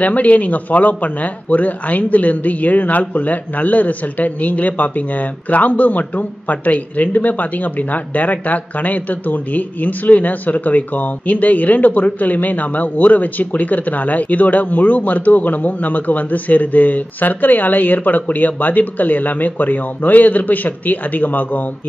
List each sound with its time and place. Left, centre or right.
0.0 s speech: left